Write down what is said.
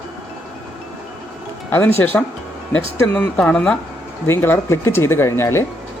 അതിനുശേഷം നെക്സ്റ്റ് എന്ന് കാണുന്ന green colour click ചെയ്ത് കഴിഞ്ഞാൽ